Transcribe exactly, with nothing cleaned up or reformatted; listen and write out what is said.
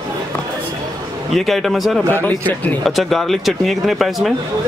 ये क्या आइटम है सर अपने पास? गार्लिक चटनी। अच्छा, गार्लिक चटनी है, कितने प्राइस में?